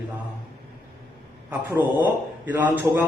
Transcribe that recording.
앞으로 이러한 조강